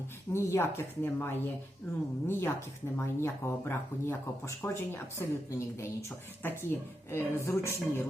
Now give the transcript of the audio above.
Ніяких немає, ну, ніяких немає, ніякого браку, ніякого пошкодження, абсолютно ніде нічого. Такі зручні.